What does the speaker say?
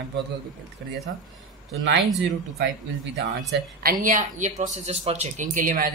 बहुत गलत कर दिया था। तो 9025 will be the answer. And ये process just for checking के लिए मैं।